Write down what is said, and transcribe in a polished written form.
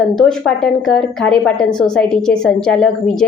संतोष पाटणकर, खारेपाटण सोसायटीचे संचालक विजय.